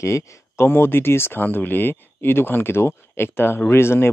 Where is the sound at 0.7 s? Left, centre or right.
Left.